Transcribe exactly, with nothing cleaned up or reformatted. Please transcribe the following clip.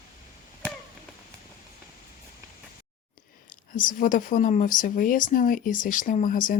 З Водафоном ми все вияснили і зайшли в магазин.